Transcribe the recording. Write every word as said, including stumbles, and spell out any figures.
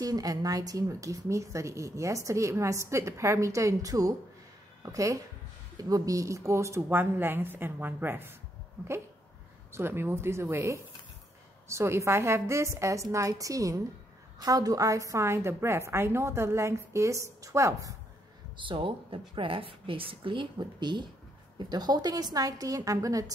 And nineteen would give me thirty-eight. Yes, thirty-eight, when I split the perimeter in two, okay, it will be equals to one length and one breadth. Okay, so let me move this away. So if I have this as nineteen, how do I find the breadth? I know the length is twelve. So the breadth basically would be, if the whole thing is nineteen, I'm gonna